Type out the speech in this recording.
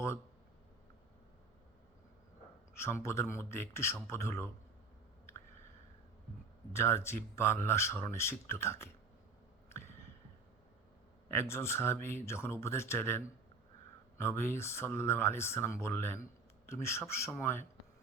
সম্পদের মধ্যে একটি সম্পদ হলো যার জিহ্বা আল্লাহ স্মরণে সিক্ত থাকে। একজন সাহাবী যখন উপদেশ চাইলেন, নবী সাল্লাল্লাহু আলাইহি সাল্লাম বললেন, তুমি সব সময়